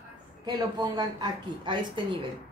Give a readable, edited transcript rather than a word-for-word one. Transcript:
Que lo pongan aquí, a este nivel.